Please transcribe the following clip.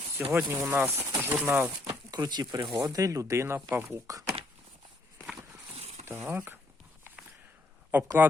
Сьогодні у нас журнал "Круті пригоди. Людина Павук". Так. Обкладинка.